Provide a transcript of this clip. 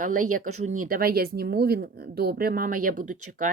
Але я кажу: "Ні, давай я зніму". Він: "Добре, мама, я буду чекати".